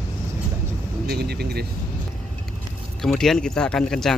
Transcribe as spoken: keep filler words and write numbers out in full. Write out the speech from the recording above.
Ini kunci Inggris. Kemudian kita akan kencang.